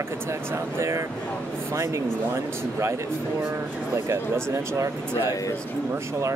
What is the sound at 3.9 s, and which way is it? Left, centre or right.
Speech, right.